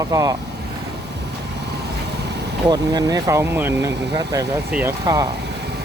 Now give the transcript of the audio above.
ก็ โอนเงินให้เขา10,000ก็แต่ก็เสียค่า